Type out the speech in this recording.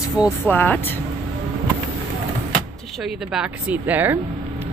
Fold flat to show you the back seat there.